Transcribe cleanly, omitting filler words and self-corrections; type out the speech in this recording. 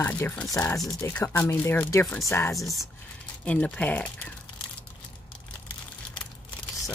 Not different sizes. They come, I mean, there are different sizes in the pack. So.